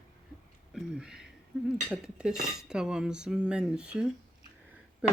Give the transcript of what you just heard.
Patates tavamızın menüsü.